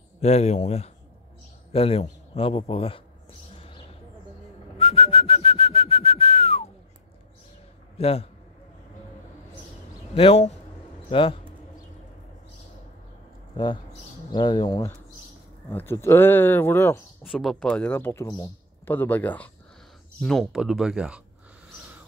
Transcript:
Viens Léon, viens. Viens Léon. Viens papa, viens. Viens. Léon, viens. Viens. Viens Léon, viens. Eh, voleur, on se bat pas, il y en a pour tout le monde. Pas de bagarre. Non, pas de bagarre.